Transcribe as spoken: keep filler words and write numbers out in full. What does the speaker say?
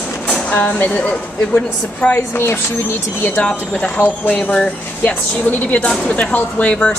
Um, it, it, it wouldn't surprise me if she would need to be adopted with a health waiver. Yes, she will need to be adopted with a health waiver.